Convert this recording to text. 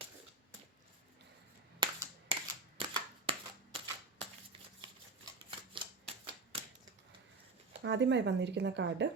ആദ്യമായി വന്നിരിക്കുന്ന കാർഡ്.